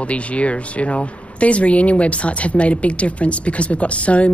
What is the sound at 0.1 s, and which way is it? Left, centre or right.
Speech, left.